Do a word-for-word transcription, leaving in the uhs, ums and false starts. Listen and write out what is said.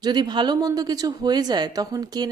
যদি ভালো মন্দ কিছু হয়ে যায় তখন কে?